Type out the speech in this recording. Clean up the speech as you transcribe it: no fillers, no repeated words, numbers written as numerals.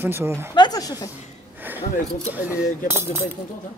Soit... Bah attends, je fais. Non mais elle est capable de pas être contente, hein.